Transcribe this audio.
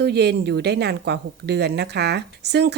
ตู้เย็นอยู่ได้นานกว่า 6 เดือนนะคะ ซึ่ง